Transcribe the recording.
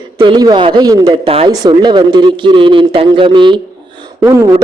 தெளிவாக இந்த தாய் சொல்ல வந்திருக்கிறேன் என் தங்கமே. உன்